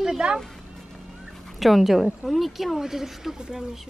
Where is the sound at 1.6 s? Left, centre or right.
Centre.